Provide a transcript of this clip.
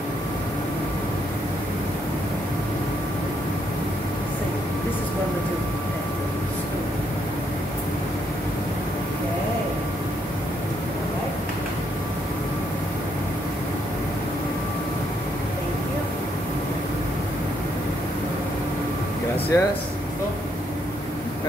See, this is what I'm gonna do at the school. Okay. All right. Thank you. Gracias.